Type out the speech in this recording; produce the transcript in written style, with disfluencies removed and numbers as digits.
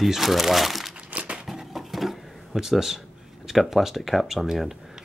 These for a while. What's this? It's got plastic caps on the end.